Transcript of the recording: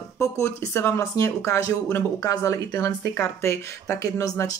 Pokud se vám vlastně ukážou nebo ukázaly i tyhle ty karty, tak jednoznačně.